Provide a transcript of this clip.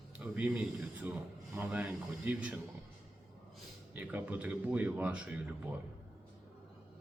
Обійміть оцю маленьку дівчинку, яка потребує вашої любові.